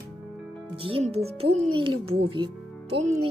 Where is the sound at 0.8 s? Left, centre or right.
Right.